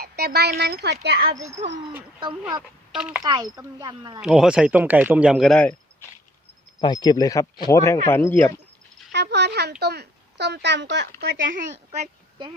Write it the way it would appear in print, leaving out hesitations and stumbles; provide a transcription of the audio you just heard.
แต่ใบมันเขาจะเอาไปต้มพวกต้มไก่ต้มยำอะไร โอ้ใส่ต้มไก่ต้มยำก็ได้ ไปเก็บเลยครับโอ้โหแพงขวัญเหยียบ ถ้าพ่อทำต้มส้มตำก็จะให้